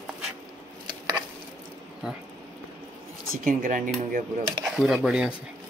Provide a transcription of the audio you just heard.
हाँ, chicken grinding हो गया पूरा पूरा बढ़िया से।